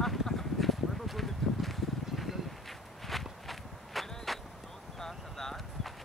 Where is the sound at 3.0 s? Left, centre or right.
Centre.